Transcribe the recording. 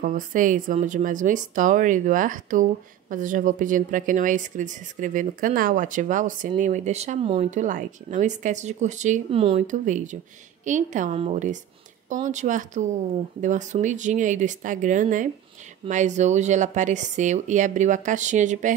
Com vocês? Vamos de mais um story do Arthur. Mas eu já vou pedindo para quem não é inscrito se inscrever no canal, ativar o sininho e deixar muito like. Não esquece de curtir muito o vídeo. Então, amores, ontem o Arthur deu uma sumidinha aí do Instagram, né? Mas hoje ela apareceu e abriu a caixinha de perguntas.